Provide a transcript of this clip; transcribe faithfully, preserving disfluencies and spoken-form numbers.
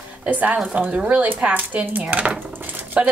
This xylophone's really packed in here. But it